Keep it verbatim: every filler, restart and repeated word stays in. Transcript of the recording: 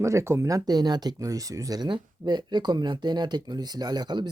Rekombinant D N A teknolojisi üzerine ve rekombinant D N A teknolojisi ile alakalı.